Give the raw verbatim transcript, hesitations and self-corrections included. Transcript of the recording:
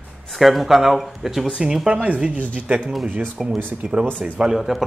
Se inscreve no canal e ativa o sininho para mais vídeos de tecnologias como esse aqui para vocês. Valeu, até a próxima.